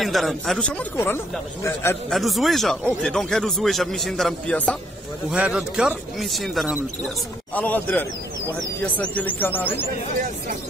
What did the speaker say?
درهم. هادو تما ذكور لا؟ هادو زويجه. OK، donc هادو زويجه ب 200 درهم pièce، وهذا ذكر 200 درهم ال pièce. Alors الدراري، واحد ال pièce ديال les canaris.